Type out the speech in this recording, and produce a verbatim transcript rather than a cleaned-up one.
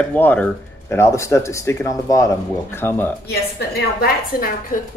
Water that all the stuff that's sticking on the bottom will come up. Yes, but now that's in our cook.